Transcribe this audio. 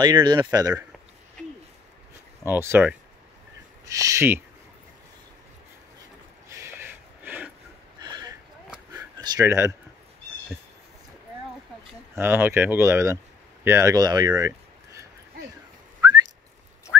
Lighter than a feather. Oh, sorry. She. Straight ahead. Oh, okay. We'll go that way then. Yeah, I'll go that way. You're right. Hey.